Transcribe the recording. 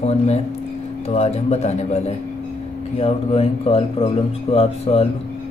Phone में। तो आज हम बताने वाले हैं कि outgoing call problems को आप सॉल्व।